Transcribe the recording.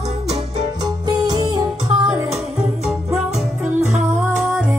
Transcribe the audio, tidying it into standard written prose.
Being parted, broken hearted.